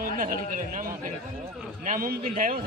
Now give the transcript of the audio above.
નામુમકિન થાય.